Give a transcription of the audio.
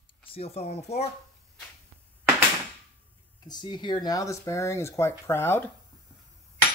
Seal fell on the floor. You can see here now this bearing is quite proud.